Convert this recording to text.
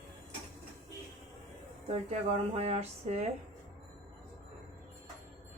তৈলটা গরম হয়ে আসছে।